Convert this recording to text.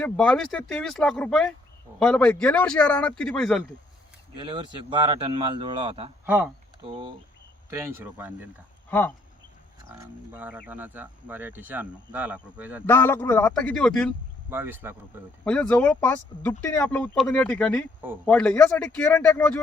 22 ते 23 लाख रुपये व्हायला पाहिजे. गेल्या वर्षी या रानात किती पैसे झाले ते? गेल्या वर्षी एक 12 टन माल जुळला होता. तो 83 रुपयाने दिलता. आणि 12 टनाचा 12 8 96, 10 लाख रुपये झाले. 10 लाख रुपये. आता किती होतील? 22 लाख रुपये होते. म्हणजे जवळपास दुपटीने आपलं उत्पादन या ठिकाणी वाढलं. यासाठी केरन टेक्नॉलॉजी.